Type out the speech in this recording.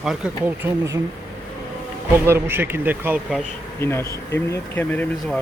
Arka koltuğumuzun kolları bu şekilde kalkar, iner. Emniyet kemerimiz var.